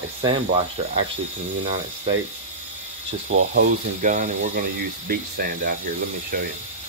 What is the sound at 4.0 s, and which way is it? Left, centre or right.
Speech, right.